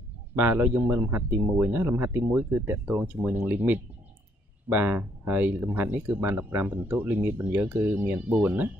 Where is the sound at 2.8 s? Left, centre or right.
Centre.